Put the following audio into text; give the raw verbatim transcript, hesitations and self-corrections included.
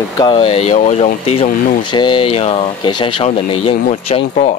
Cơ yo rong tí rong nu sẽ yo cái sai sau là người dân mua tranh bỏ.